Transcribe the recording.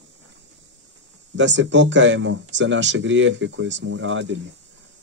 Da se pokajemo za naše grijehe koje smo uradili.